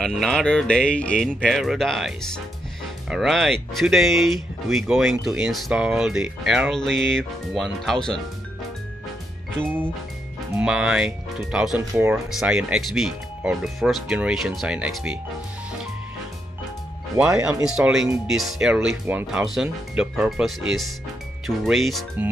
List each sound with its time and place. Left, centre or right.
0.0 s speech: centre
10.6 s speech: centre
17.2 s speech: centre
21.6 s speech: centre